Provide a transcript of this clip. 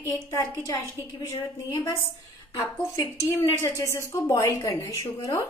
एक तार की चाशनी की भी जरूरत नहीं है, बस आपको 15 मिनट्स अच्छे से इसको बॉईल करना है शुगर और।